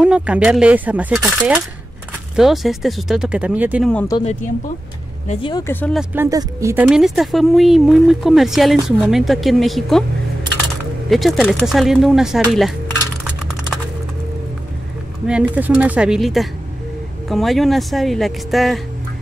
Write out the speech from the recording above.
Uno, cambiarle esa maceta fea. Dos, este sustrato que también ya tiene un montón de tiempo. Les digo que son las plantas. Y también esta fue muy, muy, muy comercial en su momento aquí en México. De hecho, hasta le está saliendo una sábila. Vean, esta es una sabilita. Como hay una sábila que está